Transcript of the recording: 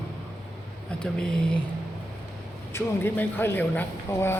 อาจจะมี ช่วงที่ไม่ค่อยเร็วนัก เพราะว่า